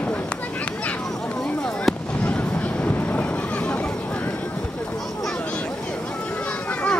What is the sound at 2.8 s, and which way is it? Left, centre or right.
Vehicle, centre.